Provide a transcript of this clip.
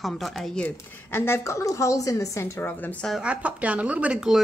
.com.au. And they've got little holes in the center of them. So I popped down a little bit of glue.